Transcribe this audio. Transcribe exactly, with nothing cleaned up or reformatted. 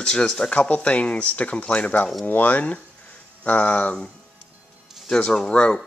Just a couple things to complain about. One, um, there's a rope.